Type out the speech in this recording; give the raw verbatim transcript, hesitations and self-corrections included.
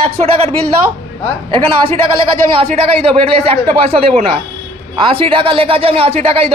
একশো টাকার বিল দাও। এখানে আশি টাকা লেখা আছে, আমি আশি টাকাই দেবো, এর বেশি একটা পয়সা দেবো না। আশি টাকা লেখা আছে, আমি আশি টাকাই।